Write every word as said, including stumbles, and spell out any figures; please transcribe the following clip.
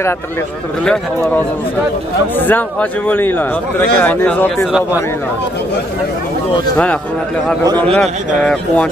Operatorlik qilib turdilar. Alloh rozi bo'lsin. Siz ham hoji bo'linglar. Onangiz otangiz olib boringlar. Mana hurmatli qadrdonlar, quvonch.